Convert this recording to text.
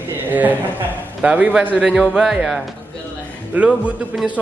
Iya. Tapi pas udah nyoba ya, lu butuh penyesuaian.